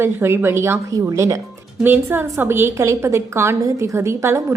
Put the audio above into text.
தகவல்கள் வெளியாகியுள்ளன. மின்சார சபையை கலைப்பதற்கான திகதி பலமுறை.